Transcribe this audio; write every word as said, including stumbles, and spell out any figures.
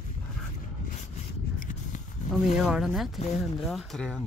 Hvor mye var det ned? tre hundre og tre hundre.